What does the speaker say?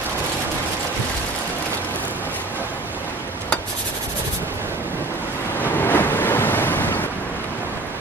(no speech)